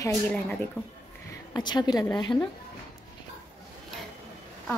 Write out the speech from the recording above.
है ये लहंगा, देखो अच्छा भी लग रहा है ना।